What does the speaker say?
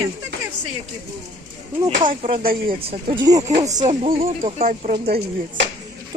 Таке все, яке було. Ну, хай продається. Тоді, яке все було, то хай продається.